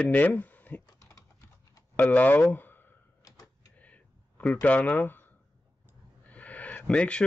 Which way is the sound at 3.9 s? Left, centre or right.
Left.